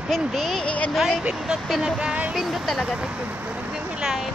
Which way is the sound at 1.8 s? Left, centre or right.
Centre.